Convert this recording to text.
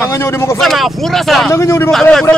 Na nga ñëw di ma ko fay. Sama fuura sa. Na nga ñëw di ma ko fay.